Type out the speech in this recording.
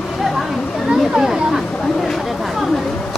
你也别看，我这看。